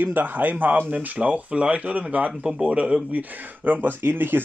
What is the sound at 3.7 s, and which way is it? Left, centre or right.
Speech, right.